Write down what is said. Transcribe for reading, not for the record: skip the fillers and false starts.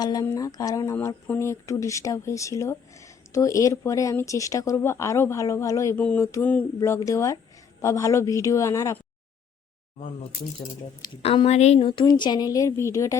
পারলাম না, কারণ আমার ফোনে একটু ডিস্টার্ব হয়েছিল। তো এরপরে আমি চেষ্টা করব আরও ভালো ভালো এবং নতুন ব্লগ দেওয়ার বা ভালো ভিডিও আনার। আমার নতুন চ্যানেলের আমার এই নতুন চ্যানেলের ভিডিওটা।